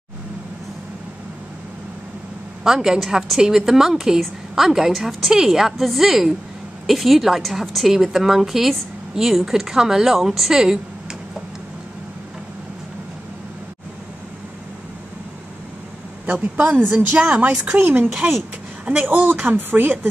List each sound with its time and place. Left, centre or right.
2.6 s a woman's voice: centre
16.3 s speech: right
16.8 s a woman's voice: right
17.2 s speech: right
17.7 s a woman's voice: right
18.0 s speech: right
18.9 s speech: right